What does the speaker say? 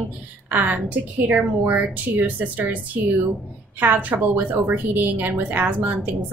To cater more to sisters who have trouble with overheating and with asthma and things.